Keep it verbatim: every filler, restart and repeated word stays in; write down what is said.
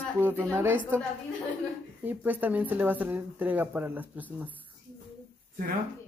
Pudo donar esto. Y pues también se le va a hacer entrega para las personas. ¿Será?